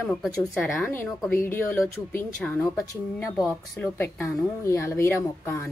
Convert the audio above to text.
మొక్క చూసారా? నేను ఒక వీడియోలో చూపించాను, ఒక చిన్న బాక్స్లో పెట్టాను ఈ అలవీరా మొక్క అని.